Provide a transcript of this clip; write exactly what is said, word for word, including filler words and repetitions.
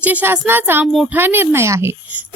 शासनाचा मोठा निर्णय आहे.